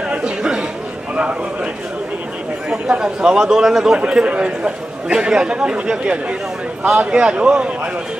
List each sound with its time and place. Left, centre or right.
0.1 s chatter: centre
2.9 s a man's voice: centre